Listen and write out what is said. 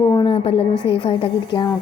പോവാണ്. അപ്പോൾ എല്ലാവരും സേഫായിട്ടൊക്കെ ഇരിക്കാൻ.